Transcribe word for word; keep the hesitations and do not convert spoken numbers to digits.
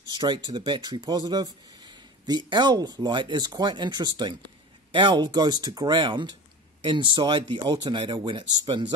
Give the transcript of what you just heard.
straight to the battery positive. The L light is quite interesting. L goes to ground inside the alternator when it spins.